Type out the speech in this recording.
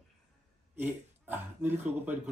Ne le tlo kopa.